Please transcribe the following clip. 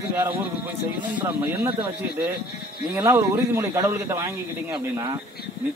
வேற ஊருக்கு போய் செய்யணுன்ற எண்ணத்தை வச்சுக்கிட்டு நீங்கெல்லாம் ஒரு உறுதிமொழி கடவுள்கிட்ட வாங்கிக்கிட்டீங்க அப்படின்னா.